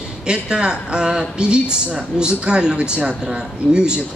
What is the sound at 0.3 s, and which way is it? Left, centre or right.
Speech, right.